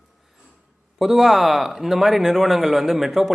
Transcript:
பொதுவாக இந்த மாதிரி நிறுவனங்கள் வந்து மெட்ரோபொலிட்டன்.